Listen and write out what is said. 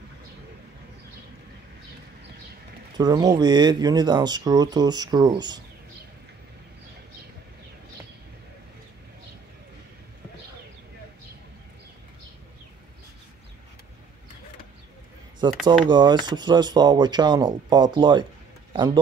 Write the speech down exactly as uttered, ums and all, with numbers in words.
To remove it, you need to unscrew two screws. That's all guys, subscribe to our channel, put like, and